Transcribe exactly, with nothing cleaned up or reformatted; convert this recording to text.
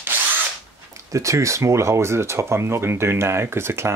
The two smaller holes at the top I'm not going to do now because the clamp